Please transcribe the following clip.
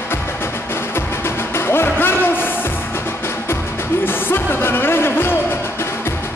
Hola, Carlos. Y suéltate la greña, frío.